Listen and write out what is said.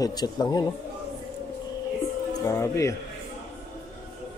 Headset lang yun, no? Grabe.